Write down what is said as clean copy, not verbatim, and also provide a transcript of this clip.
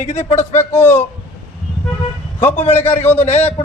ನಿಗದಿಪಡಿಸಬೇಕು. ಕಬ್ಬು ಬೆಳೆಗಾರರಿಗೆ ಒಂದು ನ್ಯಾಯ.